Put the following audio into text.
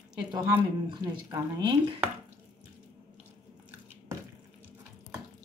Հետո համեմունքներ կանենք։